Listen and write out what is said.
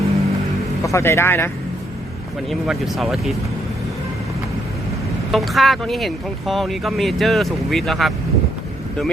ก็เข้าใจได้นะ วันนี้มันวันหยุดเสาร์อาทิตย์ ตรงข้ามตรงนี้เห็นทองทองนี้ก็เมเจอร์สุขุมวิทแล้วครับ